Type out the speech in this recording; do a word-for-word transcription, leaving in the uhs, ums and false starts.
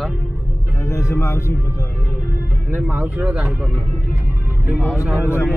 ସେ ମାଉସୀ। ନାଇଁ, ମାଉସୀଟା ଜାଣିପାରୁନାହାନ୍ତି। ସେ ମଉସା।